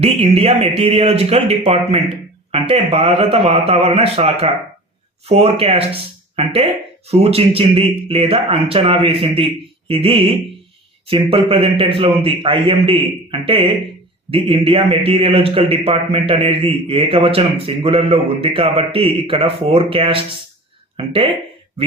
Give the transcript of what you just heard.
The India meteorological department అంటే భారత వాతావరణ శాఖ. ఫోర్కాస్ట్స్ అంటే సూచించింది లేదా అంచనా వేసింది. ఇది సింపుల్ ప్రెజెంట్ టెన్స్లో ఉంది. ఐఎండి అంటే the India meteorological department అనేది ఏకవచనం సింగులర్లో ఉంది కాబట్టి ఇక్కడ ఫోర్కాస్ట్స్ అంటే.